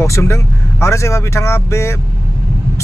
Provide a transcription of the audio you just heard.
बावसोमदों। आरो जायबा बिथाङा बे।